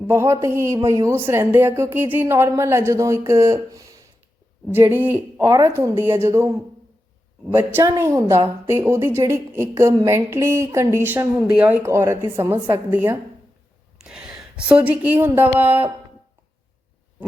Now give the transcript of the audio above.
بہت ہی مایوس رہندے آ، کیونکہ جی نارمل آ، جدوں اک جیہڑی عورت ہوندی آ، جدوں بچہ نہیں ہوندا تے اوہدی جیہڑی اک مینٹلی کنڈیشن ہوندی آ، اوہ اک عورت ہی سمجھ سکدی آ۔ سو جی کی ہوندا وا؟